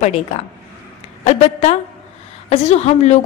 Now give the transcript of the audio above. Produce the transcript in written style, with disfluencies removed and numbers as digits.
पड़ेगा। अलबत्ता अज़ीज़ो, हम लोगों